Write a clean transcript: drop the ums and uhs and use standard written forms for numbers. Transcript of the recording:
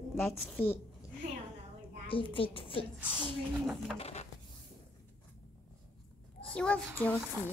Let's see if it fits. He was guilty.